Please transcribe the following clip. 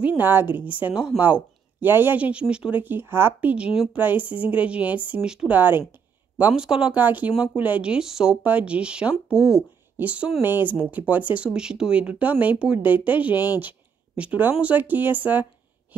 Vinagre, isso é normal. E aí a gente mistura aqui rapidinho para esses ingredientes se misturarem. Vamos colocar aqui uma colher de sopa de shampoo, isso mesmo, que pode ser substituído também por detergente. Misturamos aqui essa